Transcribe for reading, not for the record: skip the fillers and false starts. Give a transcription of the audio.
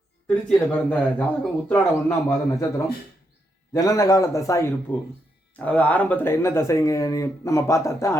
திருச்சியில் பிறந்த ஜாதகம், உத்திராடம் 1ஆம் பாதம் நட்சத்திரம், ஜனனகால தசா இருப்பு. அதாவது ஆரம்பத்தில் என்ன தசைங்க நம்ம பார்த்தா தான்.